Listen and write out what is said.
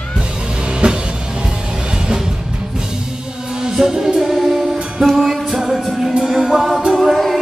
The way you talk to me and walk away.